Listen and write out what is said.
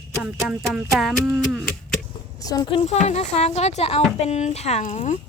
ตำตำตำตำ ส่วนคุณพ่อนะคะก็จะเอาเป็นถัง